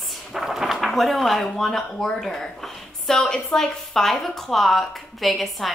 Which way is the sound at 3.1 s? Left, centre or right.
Centre.